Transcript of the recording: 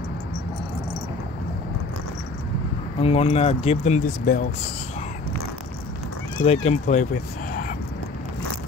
I'm gonna give them these bells so they can play with.